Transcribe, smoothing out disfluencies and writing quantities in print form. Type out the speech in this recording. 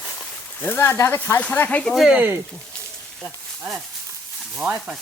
দাদা দেখো ছাল ছাড়া খাইতেছে। আরে ভয় পাচ্ছে।